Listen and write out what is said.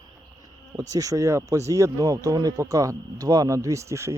Оці, що я поз'єднував, то вони поки 2 на 260.